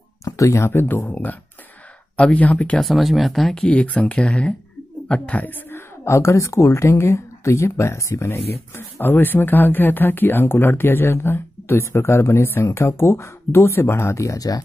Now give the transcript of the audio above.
तो यहाँ पे 2 होगा। अब यहाँ पे क्या समझ में आता है कि एक संख्या है 28, अगर इसको उल्टेंगे तो ये 82 बनेगी। अब इसमें कहा गया था कि अंक उलट दिया जाता है, तो इस प्रकार बनी संख्या को 2 से बढ़ा दिया जाए।